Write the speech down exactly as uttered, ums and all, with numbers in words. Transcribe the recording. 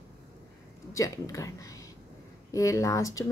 Join करना है। ये लास्ट में।